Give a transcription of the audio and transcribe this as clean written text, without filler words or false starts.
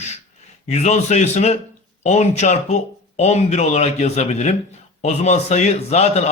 110 sayısını 10 çarpı 11 olarak yazabilirim. O zaman sayı zaten